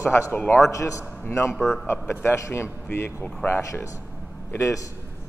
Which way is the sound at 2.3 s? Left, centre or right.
Left.